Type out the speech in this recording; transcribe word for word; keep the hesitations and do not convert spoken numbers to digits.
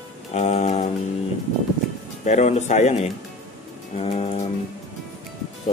Um, pero ano, sayang eh. Um, so